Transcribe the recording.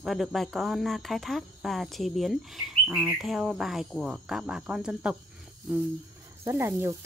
Và được bà con khai thác và chế biến theo bài của các bà con dân tộc rất là nhiều.